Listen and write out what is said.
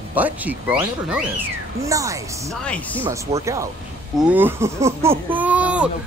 Butt cheek, bro. I never noticed. Nice. Nice. He must work out. Ooh.